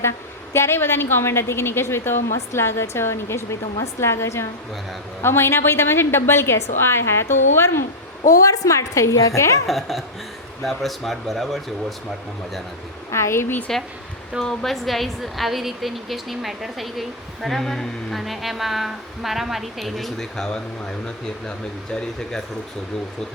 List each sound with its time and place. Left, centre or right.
0.5 s a woman's voice: left
5.2 s a woman's voice: left
8.3 s a woman's voice: left
9.6 s a woman's voice: centre
13.1 s speech: left
13.7 s a woman's voice: centre